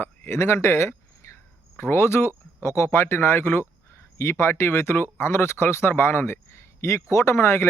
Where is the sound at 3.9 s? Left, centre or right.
Left.